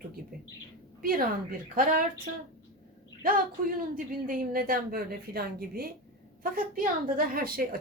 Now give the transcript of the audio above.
Gibi. Bir an bir karartı, ya kuyunun dibindeyim neden böyle filan gibi. Fakat bir anda da her şey.